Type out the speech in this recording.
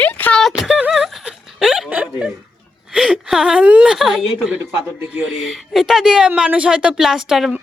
খাওয়া আল্লাহ। এই তো একটু পাথর দেখি ওরে। এটা দিয়ে মানুষ হয়তো প্লাস্টার।